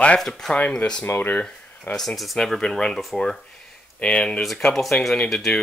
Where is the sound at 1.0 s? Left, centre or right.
Left.